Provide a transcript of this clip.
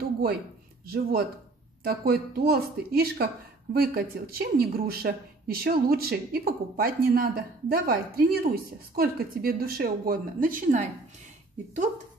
Тугой живот, такой толстый, ишь как выкатил, чем не груша, еще лучше и покупать не надо. Давай, тренируйся, сколько тебе душе угодно, начинай. И тут